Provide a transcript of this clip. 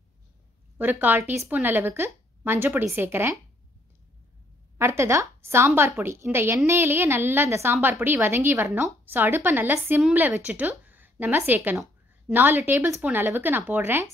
ஒரு 1/4 டீஸ்பூன் அளவுக்கு மஞ்சள் பொடி சேர்க்குறேன். அடுத்ததாக சாம்பார் பொடி. இந்த எண்ணெயிலேயே நல்லா இந்த சாம்பார் பொடி வதங்கி வரணும். ஸோ அடுப்பை நல்லா சிம்மில் வச்சுட்டு நம்ம சேர்க்கணும். 4 டேபிள் ஸ்பூன் அளவுக்கு நான் போடுறேன்.